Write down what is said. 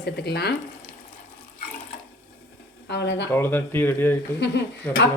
சேர்த்துக்கலாம். அவ்வளோதான். அவ்வளோதான், டீ ரெடி ஆகிட்டு.